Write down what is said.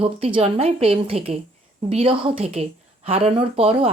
ভক্তি জন্মায় প্রেম থেকে, বিরহ থেকে, হারানোর পরও।